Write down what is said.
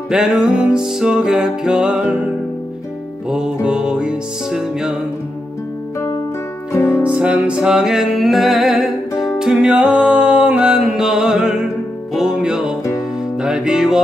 내 눈 속에 별 보고 있으면 상상했네 투명한 널 보며 날 비워.